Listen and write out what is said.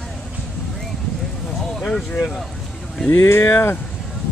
Those are in it. Yeah.